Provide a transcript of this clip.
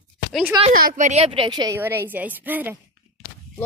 Viņš mazāk par iepriekšējo reizi aizspēra.